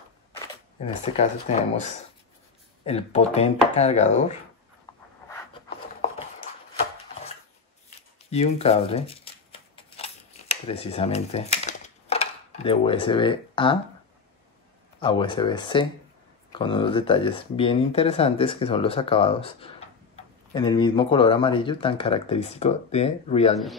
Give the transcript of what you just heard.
En este caso tenemos el potente cargador y un cable precisamente de USB A a USB-C con unos detalles bien interesantes que son los acabados en el mismo color amarillo tan característico de Realme.